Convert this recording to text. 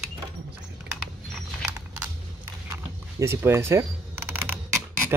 Y así puede ser.